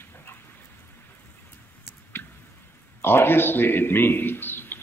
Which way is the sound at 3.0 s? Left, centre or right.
Left.